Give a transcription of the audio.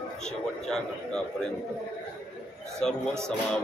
शेवटच्या घटकापर्यंत सर्व समावेश.